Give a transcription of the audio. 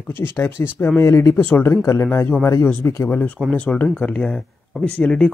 कुछ इस टाइप से इस पर हमें LED पे सोल्डरिंग कर लेना है। जो हमारा USB cable है उसको हमने सोल्डरिंग कर लिया है। अब इस LED।